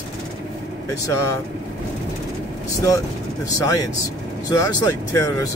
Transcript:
It's not the science. So that's like terrorism.